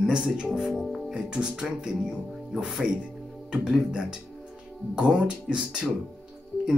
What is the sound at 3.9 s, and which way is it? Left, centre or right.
Speech, centre.